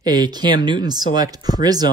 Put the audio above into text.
A Cam Newton Select Prizm.